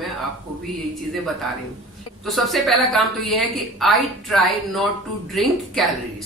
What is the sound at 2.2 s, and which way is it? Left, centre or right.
A woman's voice, centre.